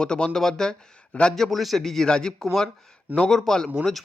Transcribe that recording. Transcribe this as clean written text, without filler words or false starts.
মমতা বন্দ্যোপাধ্যায়, রাজ্য পুলিশের ডিজি রাজীব কুমার, নগরপাল মনোজ।